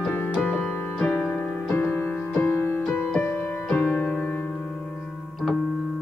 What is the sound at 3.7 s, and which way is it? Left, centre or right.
Piano, left.